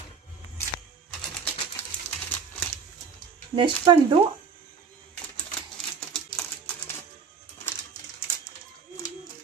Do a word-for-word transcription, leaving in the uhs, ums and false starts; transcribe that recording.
Next ಬಂದು.